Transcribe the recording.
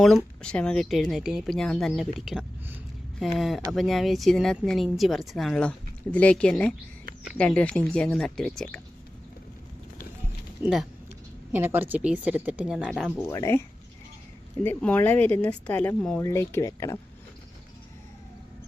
മോളും ക്ഷമ കെട്ട് എഴുന്നേറ്റ്. ഇനിയിപ്പോൾ ഞാൻ തന്നെ പിടിക്കണം. അപ്പം ഞാൻ വിചാരിച്ചു ഇതിനകത്ത് ഞാൻ ഇഞ്ചി പറിച്ചതാണല്ലോ, ഇതിലേക്ക് തന്നെ 2 കഷ്ണം ഇഞ്ചി അങ്ങ് നട്ട് വെച്ചേക്കാം. എന്താ ഇങ്ങനെ കുറച്ച് പീസ് എടുത്തിട്ട് ഞാൻ നടാൻ പോവാണേ. ഇത് മുള വരുന്ന സ്ഥലം മുകളിലേക്ക് വെക്കണം.